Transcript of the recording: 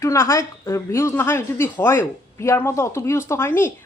না হয় ভিউজ না হয় যদি হয়ও, পিয়ার মতো অত ভিউজ তো হয়নি।